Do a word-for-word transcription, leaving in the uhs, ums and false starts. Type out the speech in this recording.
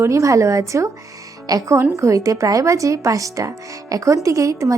ভালো আছো। এখন ঘড়িতে প্রায় বাজে পাঁচটা। এখন থেকেই তোমার।